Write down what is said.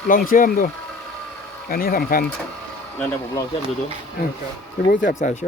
ลองเชื่อมดู อันนี้สำคัญ นั่นเดี๋ยวผมลองเชื่อมดู พี่บุ๊คเสียบสายเชื่อม